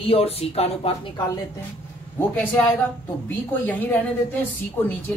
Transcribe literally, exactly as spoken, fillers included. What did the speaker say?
और सी का अनुपात निकाल लेते हैं। वो कैसे आएगा, तो बी को यहीं रहने देते हैं, सी को नीचे।